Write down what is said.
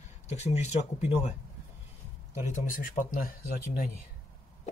Tak si můžeš třeba koupit nové. Tady to myslím špatné zatím není.